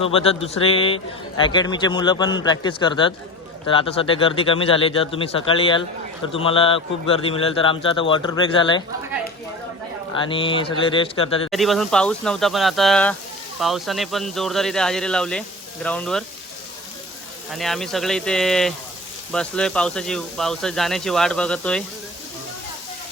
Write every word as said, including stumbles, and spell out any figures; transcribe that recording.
सोबतच दुसरे अकॅडमीचे मुलं पण प्रॅक्टिस करतात. तर आता सध्या गर्दी कमी झाली. जर तुम्ही सकाळी याल तर तुम्हाला खूप गर्दी मिळेल. तर आमचा आता वॉटर ब्रेक झाला आहे आणि सगळे रेस्ट करतात. कधीपासून पाऊस नव्हता, पण आता पावसाने पण जोरदार इथे हजेरी लावले ग्राउंडवर आणि आम्ही सगळे इथे बसलोय, पावसाची पावसात जाण्याची वाट बघतोय.